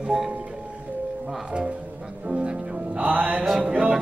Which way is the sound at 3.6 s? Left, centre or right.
Right.